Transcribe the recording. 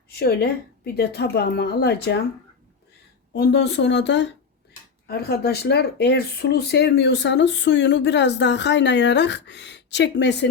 Şöyle bir de tabağıma alacağım. Ondan sonra da arkadaşlar, eğer sulu sevmiyorsanız suyunu biraz daha kaynayarak çekmesini.